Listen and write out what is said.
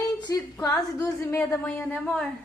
Gente, quase 2:30 da manhã, né, amor?